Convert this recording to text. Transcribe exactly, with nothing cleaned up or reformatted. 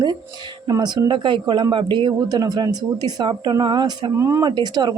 நம்ம சுண்டைக்காய் குழம்பு அப்படியே ஊற்றணும் ஃப்ரெண்ட்ஸ். ஊற்றி சாப்பிட்டோன்னா செம்ம டேஸ்ட்டாக இருக்கும்.